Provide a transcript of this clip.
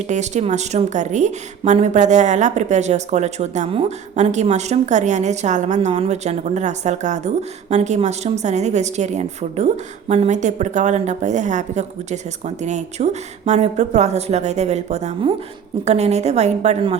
Tasty mushroom curry. మనం ఇప్పుడు అది ఎలా ప్రిపేర్ చేసుకోవాలో చూద్దాము. మనకి మష్రూమ్ కర్రీ అనేది చాలామంది నాన్ వెజ్ అనుకుంటారు, అస్సలు కాదు. మనకి మష్రూమ్స్ అనేది వెజిటేరియన్ ఫుడ్. మనమైతే ఎప్పుడు కావాలంటే అప్పుడు అయితే హ్యాపీగా కుక్ చేసేసుకొని తినేయచ్చు. మనం ఇప్పుడు ప్రాసెస్లోకి అయితే వెళ్ళిపోదాము. ఇంకా నేనైతే వైట్ బటన్.